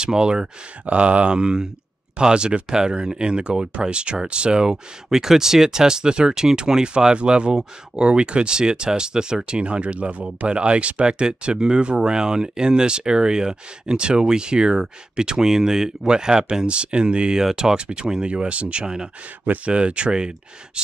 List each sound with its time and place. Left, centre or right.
0.0 s speech: right
5.1 s speech: centre
17.4 s speech: centre
19.4 s speech: right
19.7 s speech: right